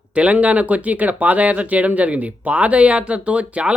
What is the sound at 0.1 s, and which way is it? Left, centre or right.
A man's voice, right.